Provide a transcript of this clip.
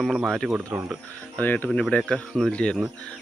നമ്മൾ മാറ്റി കൊടുത്തിട്ടുണ്ട്. അതിനായിട്ട് പിന്നെ ഇവിടെയൊക്കെ ഒന്നും ഇല്ലായിരുന്നു.